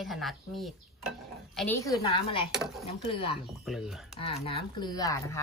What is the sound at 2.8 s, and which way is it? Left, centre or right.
Speech, centre.